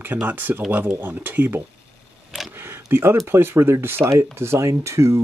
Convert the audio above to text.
Cannot sit level on a table. The other place where they're designed to